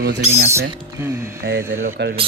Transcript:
Ring আছে। এই যে লোকাল।